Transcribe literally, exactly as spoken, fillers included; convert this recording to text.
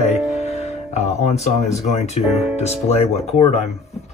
Uh, OnSong is going to display what chord I'm